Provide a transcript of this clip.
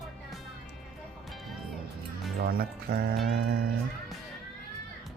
ร้อนนะครับ